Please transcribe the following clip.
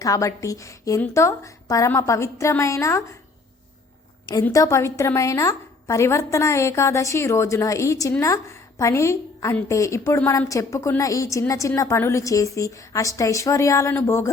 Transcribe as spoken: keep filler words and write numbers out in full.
కాబట్టి ఎంతో పరమ పవిత్రమైన ఎంతో పవిత్రమైన పరివర్తన ఏకాదశి రోజున ఈ చిన్న పని అంటే ఇప్పుడు మనం చెప్పుకున్న ఈ చిన్న చిన్న పనులు చేసి అష్టైశ్వర్యాలను భోగ.